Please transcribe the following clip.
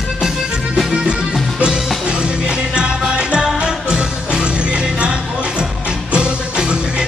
Todos esta noche vienen a bailar, todos esta noche vienen a gozar, todos esta noche vienen.